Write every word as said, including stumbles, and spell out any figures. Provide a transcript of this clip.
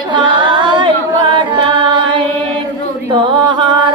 खाई पठाए तोहर।